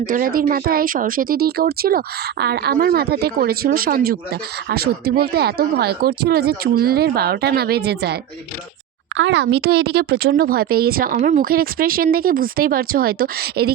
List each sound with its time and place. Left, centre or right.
0.0 s speech: right